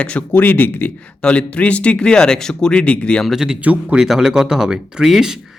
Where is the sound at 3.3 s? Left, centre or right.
Centre.